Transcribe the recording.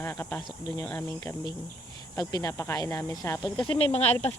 Nakakapasok dun yung aming kambing pag pinapakain namin sa hapon. Kasi may mga alpas.